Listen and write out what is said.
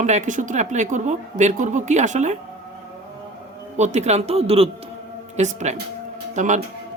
আমরা একই সূত্র অ্যাপ্লাই করব, বের করব কি আসলে অতিক্রান্ত দূরত্ব এস প্রাইম। তো আমার